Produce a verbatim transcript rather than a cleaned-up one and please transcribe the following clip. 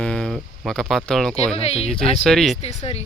मका पातळ नको व्हायला. तर ही जी सरी. सरी.